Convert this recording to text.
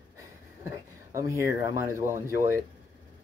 I'm here. I might as well enjoy it.